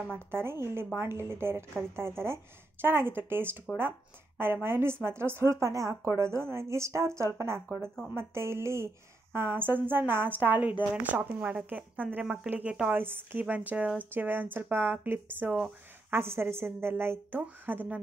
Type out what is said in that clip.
ಮಾಡ್ತಾರೆ. ಇಲ್ಲಿ ಬಾಣಲಿಲಿ ಡೈರೆಕ್ಟ್ ಕರಿತಾ ಇದ್ದಾರೆ. ಚೆನ್ನಾಗಿತ್ತು ಟೇಸ್ಟ್ ಕೂಡ. ಆದರೆ ಮಯೋನೀಸ್ ಮಾತ್ರ ಸ್ವಲ್ಪನೇ ಹಾಕ್ಕೊಡೋದು, ನನಗೆ ಇಷ್ಟ ಅವ್ರು ಸ್ವಲ್ಪನೇ ಹಾಕ್ಕೊಡೋದು. ಮತ್ತು ಇಲ್ಲಿ ಸಣ್ಣ ಸಣ್ಣ ಸ್ಟಾಲ್ ಇದ್ದಾವೆ ಶಾಪಿಂಗ್ ಮಾಡೋಕ್ಕೆ, ಅಂದರೆ ಮಕ್ಕಳಿಗೆ ಟಾಯ್ಸ್, ಕೀ ಬಂಚು, ಒಂದು ಸ್ವಲ್ಪ ಕ್ಲಿಪ್ಸು, ಆಸೆಸರೀಸಿಂದೆಲ್ಲ ಇತ್ತು. ಅದನ್ನು.